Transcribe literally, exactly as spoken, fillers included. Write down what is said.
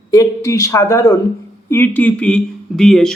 একটি সাধারণ ইটিপি দিয়ে।